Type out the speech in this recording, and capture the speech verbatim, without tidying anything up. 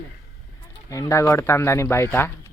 ఎండ కొడుతుందని బయట.